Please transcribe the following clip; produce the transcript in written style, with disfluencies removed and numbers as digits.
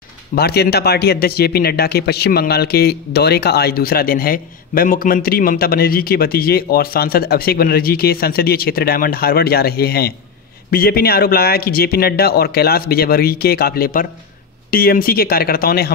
Bharatiya Janata party अध्यक्ष JP Nadda के पश्चिम बंगाल के दौरे का आज दूसरा दिन है। वह मुख्यमंत्री ममता बनर्जी के भतीजे और सांसद अभिषेक बनर्जी के संसदीय क्षेत्र डायमंड हार्बर जा रहे हैं। बीजेपी ने आरोप लगाया कि जेपी नड्डा और कैलाश विजयवर्गीय के काफिले पर टीएमसी के कार्यकर्ताओं ने।